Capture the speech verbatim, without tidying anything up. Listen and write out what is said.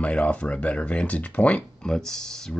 Might offer a better vantage point. Let's